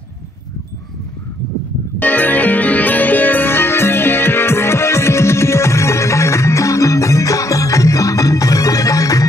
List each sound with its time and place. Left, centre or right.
2.0 s music: left